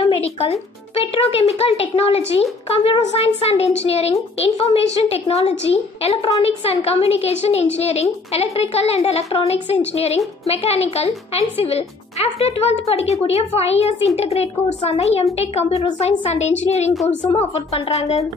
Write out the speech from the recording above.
Biomedical, petrochemical technology, computer science and engineering, information technology, electronics and communication engineering, electrical and electronics engineering, mechanical and civil. After 12th படிக்கக்கூடிய 5 years integrate கோர்ஸான MTech computer science and engineering கோர்ஸும் offer பண்ணுறாங்க.